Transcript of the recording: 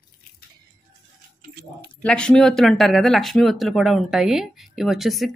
లక్ష్మీ ఒత్తులు అంటారు కదా, లక్ష్మీ ఒత్తులు కూడా ఉంటాయి. ఇవి వచ్చేసి.